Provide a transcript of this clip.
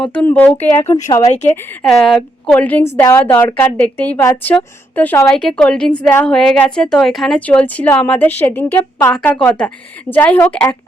নতুন বউকে এখন সবাইকে কোল্ড ড্রিঙ্কস দেওয়া দরকার, দেখতেই পাচ্ছ। তো সবাইকে কোল্ড ড্রিঙ্কস দেওয়া হয়ে গেছে। তো এখানে চলছিল আমাদের সেদিনকে পাকা কথা। যাই হোক, একটা।